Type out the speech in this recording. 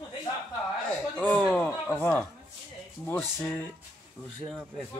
Ô, Van, você é uma pessoa.